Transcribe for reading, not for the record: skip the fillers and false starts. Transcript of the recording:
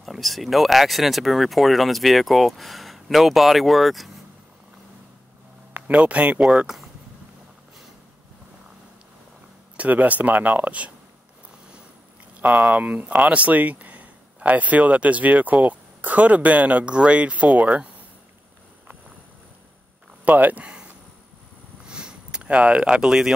Let me see. No accidents have been reported on this vehicle. No body work. No paint work, to the best of my knowledge. Honestly, I feel that this vehicle could have been a grade 4, but I believe the